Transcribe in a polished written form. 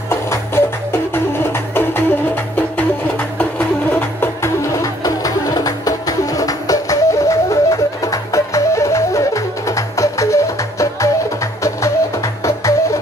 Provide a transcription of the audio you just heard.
(no speech)